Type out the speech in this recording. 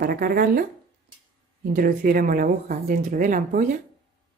Para cargarla, introduciremos la aguja dentro de la ampolla.